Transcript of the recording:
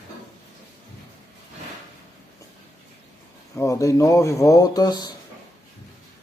Ó, dei 9 voltas.